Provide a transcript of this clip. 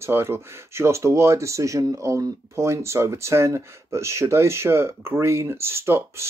Title. She lost a wide decision on points over 10, but Shadasia Green stops